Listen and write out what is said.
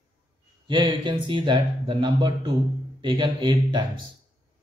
Here you can see that the number 2 taken 8 times.